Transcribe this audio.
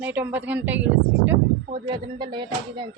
Night 9 ಗಂಟೆಗೆ ಇಳಿಸ್ಬಿಟ್ಟು ಹೋದ್ವಿ. ಅದರಿಂದ ಲೇಟ್ ಆಗಿದೆ ಅಂತ.